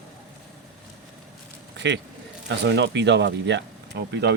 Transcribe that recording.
Okay ဒါဆိုရင်တော့ပြီးတော့ပါပြီဗျ။ဟိုပြီးတော့။